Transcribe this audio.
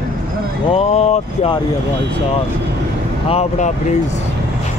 बहुत प्यारी है भाई साहब हावड़ा ब्रिज।